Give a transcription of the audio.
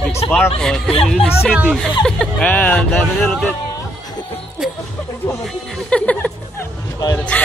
Big sparkle to Unicity. And a little bit. Alright, let's.